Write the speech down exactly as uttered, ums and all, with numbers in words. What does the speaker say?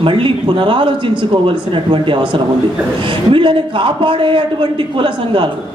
మళ్ళీ పునరాలోచించుకోవలసినటువంటి అవసరం ఉంది. వీళ్ళని కాపాడేటువంటి కుల సంఘాలు.